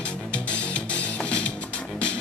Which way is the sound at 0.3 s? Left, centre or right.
Centre.